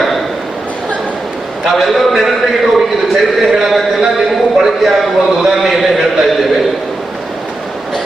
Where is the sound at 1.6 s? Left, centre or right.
Centre.